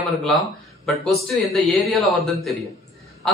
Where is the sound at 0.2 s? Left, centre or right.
Centre.